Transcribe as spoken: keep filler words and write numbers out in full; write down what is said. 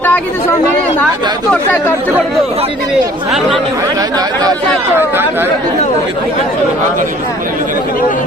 ಆಗಿದೆ ಸ್ವಾಮಿ, ನಾಲ್ಕು ವರ್ಷ ಆಯ್ತು ಅರ್ಜಿ ಕೊಡುದು. ಆಯ್ತು, ಆಯ್ತು, ಆಯ್ತು, ಆಯ್ತು, ಆಯ್ತು, ಆಯ್ತು. ಮುಗೀತು, ಮುಗೀತು. ಮಾತಾಡಿ.